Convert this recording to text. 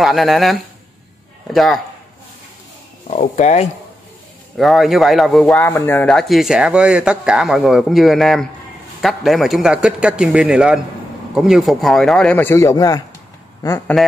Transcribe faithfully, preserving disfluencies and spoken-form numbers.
Lạnh này nè anh em. Thấy chưa? Ok. Rồi như vậy là vừa qua mình đã chia sẻ với tất cả mọi người cũng như anh em cách để mà chúng ta kích các viên pin này lên cũng như phục hồi nó để mà sử dụng nha. Đó, anh em.